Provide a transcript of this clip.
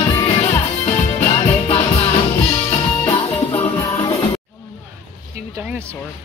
Do dinosaur.